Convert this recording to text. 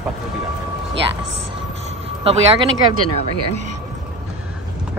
Yes. But we are gonna grab dinner over here.